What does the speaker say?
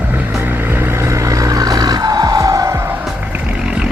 (no speech)